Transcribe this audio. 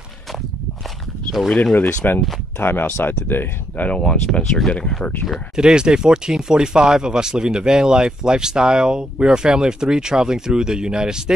So we didn't really spend time outside today. I don't want Spencer getting hurt here. Today is day 1445 of us living the van life lifestyle. We are a family of three traveling through the United States.